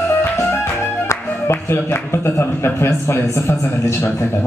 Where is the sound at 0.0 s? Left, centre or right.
Left.